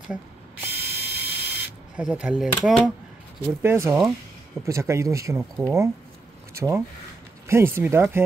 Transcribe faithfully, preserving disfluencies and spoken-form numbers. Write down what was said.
살짝 달래서 이걸 빼서 옆에 잠깐 이동시켜 놓고, 그쵸? 펜 있습니다. 펜.